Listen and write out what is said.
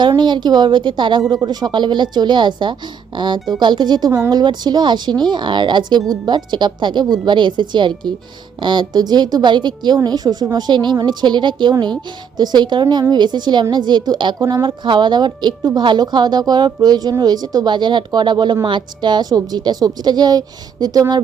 কারণেই আর কি বাবার বাড়িতে তাড়াহুড়ো করে সকালবেলা চলে আসা। তো কালকে যেহেতু মঙ্গলবার ছিল আসিনি, আর আজকে বুধবার চেক আপ থাকে, বুধবারে এসেছি আর কি। তো যেহেতু বাড়িতে কেউ নেই, শ্বশুরমশাই নেই, মানে ছেলেরা কেউ নেই, তো সেই কারণে আমি এসেছিলাম না। যেহেতু এখন আমার খাওয়া দাওয়ার একটু ভালো খাওয়া দাওয়া করার প্রয়োজন রয়েছে, তো বাজার হাট করা বলো, মাছটা সবজিটা যেহেতু আমার।